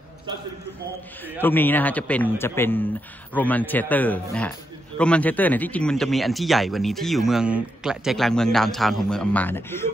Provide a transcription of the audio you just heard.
ตรงนี้นะฮะจะเป็น Roman Theater นะฮะ Roman Theater เนี่ยที่จริงมันจะมีอันที่ใหญ่กว่านี้ที่อยู่เมืองใจกลางเมือง downtown ของเมืองอัมมานเนี่ย